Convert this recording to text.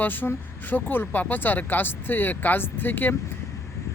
আসুন, সকল পাপাচার কাজ থেকে।